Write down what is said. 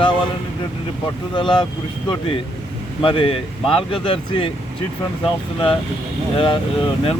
కావాలనేటటువంటి పట్టుదల కృషితోటి మరి మార్గదర్శి chit fund సంస్థ.